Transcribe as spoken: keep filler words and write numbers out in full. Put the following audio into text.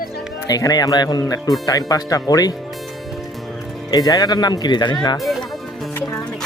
এখানেই আমরা এখন একটু টাইম পাসটা করি। এই জায়গাটার নাম কি রে জানিস না?